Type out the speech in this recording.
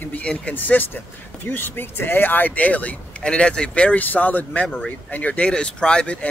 Can be inconsistent. If you speak to AI daily and it has a very solid memory and your data is private and